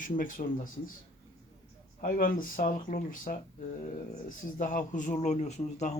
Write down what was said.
Düşünmek zorundasınız. Hayvanınız sağlıklı olursa siz daha huzurlu oluyorsunuz, daha